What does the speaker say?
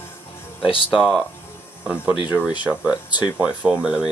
They start on Body Jewellery Shop at 2.4mm.